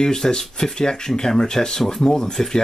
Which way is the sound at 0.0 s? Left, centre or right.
Left.